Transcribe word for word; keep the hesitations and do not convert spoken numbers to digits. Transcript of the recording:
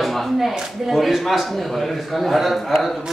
Ναι, δηλαδή. Χωρίς μάσκα. Ναι, χωρίς κανένα. Άρα, άρα το